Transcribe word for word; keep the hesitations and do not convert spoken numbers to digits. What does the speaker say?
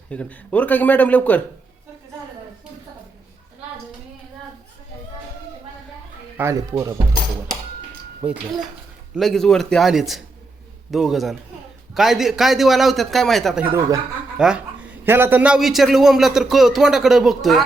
इकडं वर का की मॅडम लवकर आले पोरं बघा वर बघितलं लगेच वरती आलेच दोघ जण. काय दि काय दिवा लावतात काय माहित आता हे दोघं. हा, ह्याला तर नाव विचारलं ओमला तर क- तोंडाकडे बघतोय.